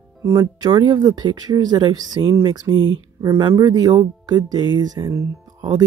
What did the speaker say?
Majority of the pictures that I've seen makes me remember the old good days and all the